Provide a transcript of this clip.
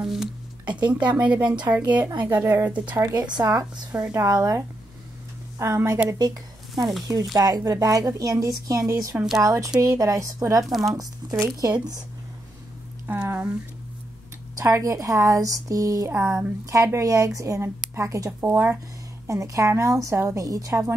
I think that might have been Target. I got her the Target socks for $1. I got a big, not a huge bag, but a bag of Andes candies from Dollar Tree that I split up amongst three kids. Target has the Cadbury eggs in a package of 4 and the caramel, so they each have one.